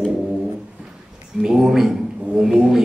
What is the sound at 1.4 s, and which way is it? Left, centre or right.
A man's voice, centre.